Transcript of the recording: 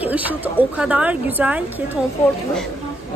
Işıltı o kadar güzel ki Tom Ford'muş.